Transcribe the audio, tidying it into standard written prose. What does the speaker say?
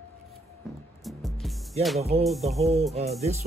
Yeah, the whole this.